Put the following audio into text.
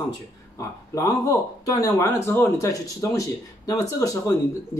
去啊，然后锻炼完了之后，你再去吃东西，那么这个时候你。